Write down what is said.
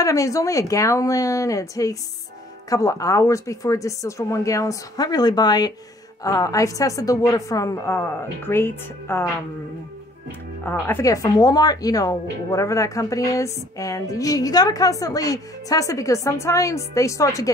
I mean, it's only a gallon. It takes a couple of hours before it distills from 1 gallon, so I really buy it. I've tested the water from I forget, from Walmart, you know, whatever that company is. And you got to constantly test it because sometimes they start to get